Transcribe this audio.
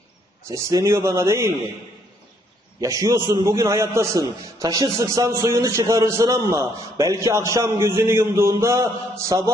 Sesleniyor bana değil mi? Yaşıyorsun, bugün hayattasın. Taşı sıksan suyunu çıkarırsın ama belki akşam gözünü yumduğunda sabah